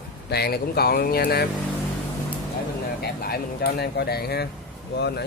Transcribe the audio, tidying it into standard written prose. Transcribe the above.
Đèn này cũng còn luôn nha anh em. Để mình kẹp lại mình cho anh em coi đèn ha. Quên nãy.